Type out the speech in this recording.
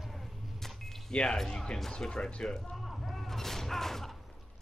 Yeah, you can switch right to it.